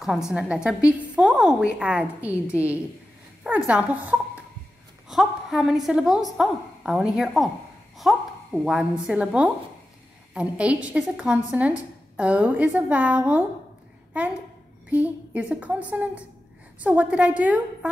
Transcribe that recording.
Consonant letter before we add ed. For example, hop. Hop, how many syllables? Oh, I only hear O. Hop, one syllable. And H is a consonant, O is a vowel, and P is a consonant. So what did I do?